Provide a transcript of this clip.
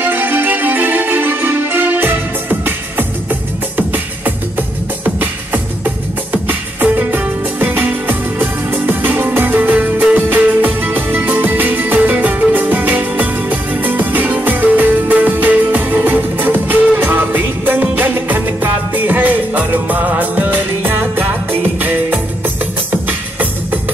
भाभी कंगन खनकाती है और माँ लोरियां गाती है।